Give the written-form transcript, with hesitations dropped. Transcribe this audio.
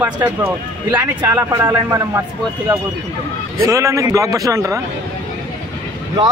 Buster bro. ఇలానే చాలా పడాలని మనం మనస్ఫూర్తిగా కోరుకుంటున్నాం. సోహెల్ అన్నకి బ్లాక్ బస్టర్ అంటారా?